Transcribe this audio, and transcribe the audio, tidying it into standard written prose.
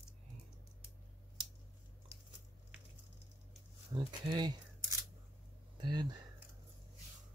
Okay, then.